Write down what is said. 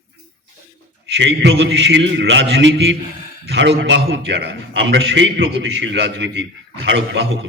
সেই প্রগতিশীল রাজনীতির ধারক বাহক যারা, আমরা সেই প্রগতিশীল রাজনীতির ধারক বাহক।